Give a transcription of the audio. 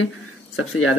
सबसे ज़्यादा।